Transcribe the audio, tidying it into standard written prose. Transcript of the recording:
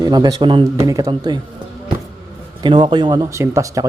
Ilang beses ko nang dinikitan to eh. Kinuha ko yung ano, sintas tsaka.